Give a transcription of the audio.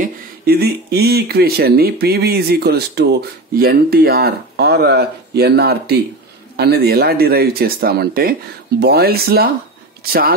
ఇది ఈ ఈక్వేషన్ని PV is equals to nTR or nRT అనేది ఎలా డిరైవ్ చేస్తామంటే, బాయిల్స్ లా, చార్ల్స్.